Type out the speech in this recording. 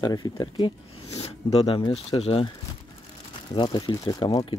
Stare filterki. Dodam jeszcze, że za te filtry Kamoki